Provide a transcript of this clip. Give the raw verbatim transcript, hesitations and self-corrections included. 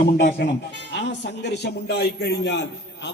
ഉണ്ടാക്കണം. ആ സംഘർഷമുണ്ടായിക്കഴിഞ്ഞാൽ.